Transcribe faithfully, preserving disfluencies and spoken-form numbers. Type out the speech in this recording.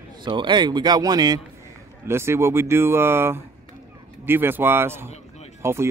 So, hey, we got one in. Let's see what we do uh, defense-wise. Hopefully.